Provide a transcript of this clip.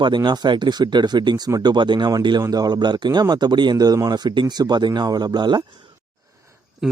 பார்த்தீங்கன்னா factory fitted fittings மட்டும் பார்த்தீங்கன்னா வண்டியில் வந்து அவைலபிளாக இருக்குங்க. மற்றபடி எந்த விதமான ஃபிட்டிங்ஸும் பார்த்தீங்கன்னா அவைலபிளாக இல்லை.